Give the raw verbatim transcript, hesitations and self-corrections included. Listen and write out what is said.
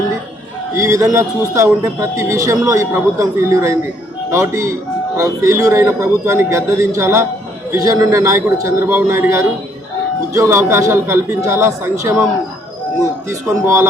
ఈ విధంగా చూస్తూ ఉంటే ప్రతి విషయంలో ఈ ప్రభుత్వం ఫెయిల్యూర్ అయింది. కాబట్టి ఫెయిల్యూర్ అయిన ప్రభుత్వాన్ని గద్దెదించాలా. విజన్ ఉన్న నాయకుడు చంద్రబాబు నాయుడు గారు ఉద్యోగ అవకాశాలు కల్పించాలా, సంక్షేమం తీసుకొని పోవాలా.